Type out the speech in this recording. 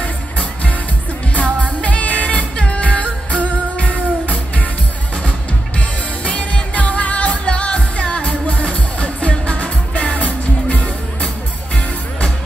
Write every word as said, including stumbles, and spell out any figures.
Somehow I made it through. Didn't know how lost I was until I found you.